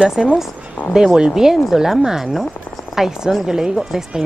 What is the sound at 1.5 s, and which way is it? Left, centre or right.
Speech, centre.